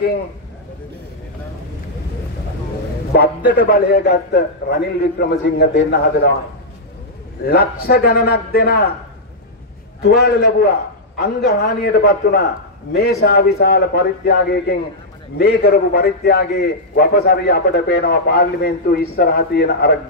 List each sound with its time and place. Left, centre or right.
3.1 s a man's voice: left
7.4 s a man's voice: left
10.0 s a man's voice: left